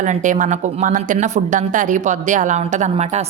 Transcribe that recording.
అంటే మనం తిన్న ఫుడ్ అంతా అరిగిపోద్ది, అలా ఉంటుంది అనమాట.